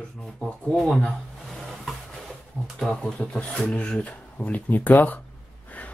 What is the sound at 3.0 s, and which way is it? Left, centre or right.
Speech, left.